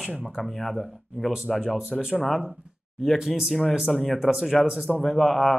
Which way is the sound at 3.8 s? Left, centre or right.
Centre.